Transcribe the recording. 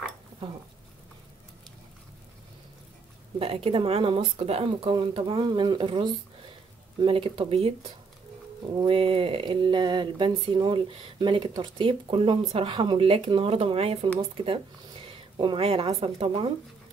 اهو بقى كده معانا ماسك بقى مكون طبعا من الرز ملك التبييض والبنسينول ملك الترطيب، كلهم صراحة ملاك النهارده معايا في الماسك ده، ومعايا العسل طبعا.